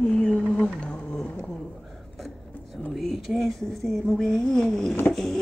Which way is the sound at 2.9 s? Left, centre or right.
Centre.